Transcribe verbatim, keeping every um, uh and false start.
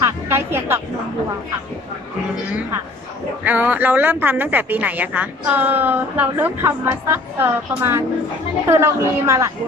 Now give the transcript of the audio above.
ค่ะใกล้เคียงกับนมวัวค่ะ อืม ค่ะ แล้วเราเริ่มทำตั้งแต่ปีไหนอะคะ เออเราเริ่มทำมาสักเออประมาณ คือเรามีมาหลาย